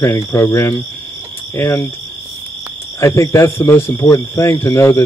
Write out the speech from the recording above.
Training program. And I think that's the most important thing, to know that.